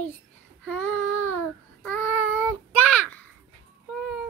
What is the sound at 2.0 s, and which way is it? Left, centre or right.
Child singing, left.